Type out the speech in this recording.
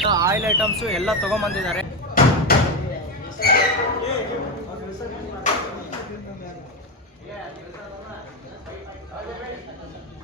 Oil items ಎಲ್ಲ ತಗೊಂಬಂದಿದ್ದಾರೆ.